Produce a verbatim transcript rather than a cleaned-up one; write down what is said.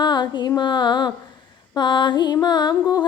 പാഹി മാം പാഹി മാം ഗുഹ.